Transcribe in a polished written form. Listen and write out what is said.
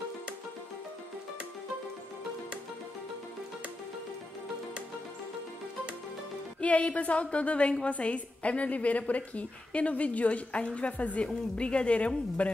E aí pessoal, tudo bem com vocês? Evelyn Oliveira por aqui e no vídeo de hoje a gente vai fazer um brigadeirão branco.